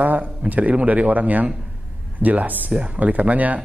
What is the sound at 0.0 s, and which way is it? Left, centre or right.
A man's voice, right.